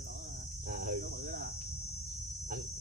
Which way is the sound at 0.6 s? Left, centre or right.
Right.